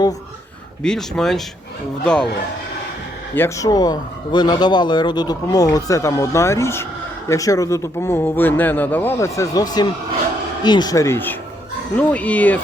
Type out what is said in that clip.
Більш-менш вдало. Якщо ви надавали рододопомогу, це там одна річ. Якщо рододопомогу ви не надавали, це зовсім інша річ. Ну і